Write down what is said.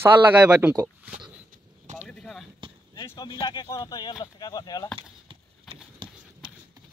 साल लगा है भाई तुमको। इसको मिला के करो तो ये क्या करने वाला।